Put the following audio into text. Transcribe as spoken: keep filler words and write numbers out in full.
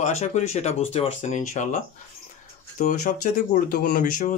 আশা করি সেটা বুঝতে পারছেন ইনশাআল্লাহ। তো সবচেয়ে গুরুত্বপূর্ণ বিষয়।